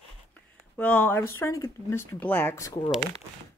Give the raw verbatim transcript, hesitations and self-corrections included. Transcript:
Well, I was trying to get Mister Black Squirrel.